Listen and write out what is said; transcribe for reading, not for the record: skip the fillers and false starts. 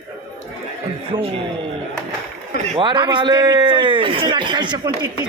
वा रे माले. 22, 23, 24, 25, 28, 29, 30.